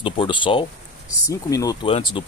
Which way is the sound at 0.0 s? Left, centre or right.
Left.